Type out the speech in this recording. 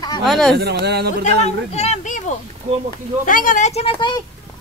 Vámonos. De una manera no perder el ritmo. Usted va un gran vivo. ¿Cómo que yo? Venga, écheme eso ahí.